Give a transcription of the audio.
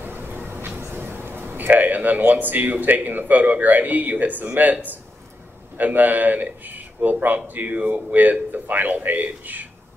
Okay, and then once you've taken the photo of your ID, you hit submit, and then it will prompt you with the final page.